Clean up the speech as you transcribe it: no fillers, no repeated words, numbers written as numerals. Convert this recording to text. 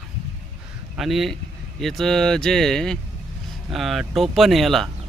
आणि याचं जे टोपण आहे याला.